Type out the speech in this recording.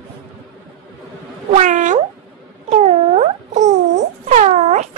1, 2, 3, 4.